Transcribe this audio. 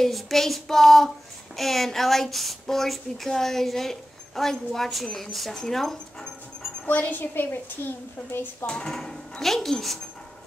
Is baseball, and I like sports because I like watching it and stuff, you know? What is your favorite team for baseball? Yankees.